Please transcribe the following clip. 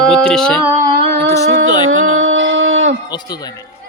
32-এ, কিন্তু সূর্য এখনো অস্ত যায় নাই।